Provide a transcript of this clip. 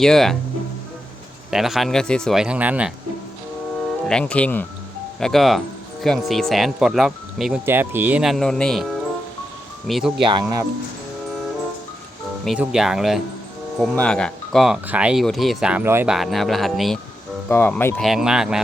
เยอะ แต่ละคันก็สวยๆทั้งนั้นน่ะ แรงคิง แล้วก็เครื่อง400,000ปลดล็อก มีกุญแจผีนั่นโน่นนี่ มีทุกอย่างนะครับ มีทุกอย่างเลย คุ้มมากอ่ะ ก็ขายอยู่ที่ 300 บาทนะครับ รหัสนี้ก็ไม่แพงมากนะ